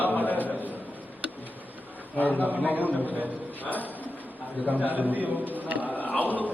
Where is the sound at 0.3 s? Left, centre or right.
Left.